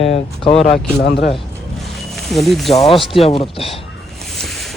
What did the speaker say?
Cover ಹಾಕಿಲ್ಲ ಅಂದರೆ ಗಲೀಜು ಜಾಸ್ತಿ ಆಗ್ಬಿಡುತ್ತೆ.